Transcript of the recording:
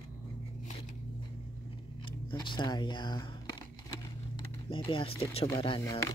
I'm sorry, y'all. Maybe I'll stick to what I know.